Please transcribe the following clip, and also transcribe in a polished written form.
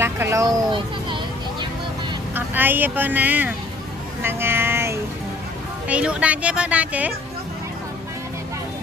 គីឡូអត់អីទេបើណាហ្នឹងហើយហើយលក់ដាច់ទេបើដាច់ទេ?